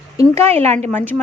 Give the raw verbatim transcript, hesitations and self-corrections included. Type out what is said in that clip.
ఇంకా ఇలాంటి మంచి.